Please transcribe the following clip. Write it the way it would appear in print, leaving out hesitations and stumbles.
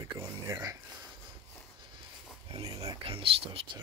Going near any of that kind of stuff today.